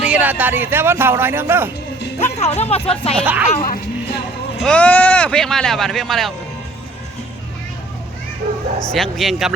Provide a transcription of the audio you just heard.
ดี หน้าตาดี แต่ว่าเฒ่าหน่อยนึงเด้อ ทั้งเฒ่าทั้งบ่สดใส เออ เพลงมาแล้ว บาดเพลงมาแล้ว เสียงเพลงกำ